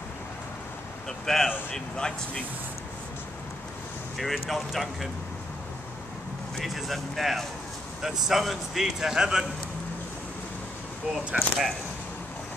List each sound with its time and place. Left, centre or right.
1.0 s a sound: centre
1.7 s speech: centre
4.2 s speech: centre
6.6 s speech: centre
11.3 s speech: centre